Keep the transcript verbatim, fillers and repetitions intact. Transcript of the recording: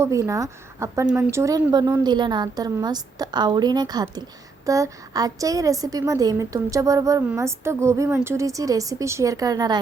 गोबी ना आपण मंचुरियन बनवून दिलं ना तर मस्त आवडीने खातील. तर आजच्या या रेसिपीमध्ये मी तुमच्याबरोबर मस्त गोबी मंचुरियनची रेसिपी शेअर करणार आहे.